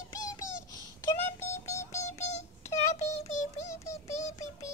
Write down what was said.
Can I beep beep beep beep? Can I beep beep beep beep beep beep?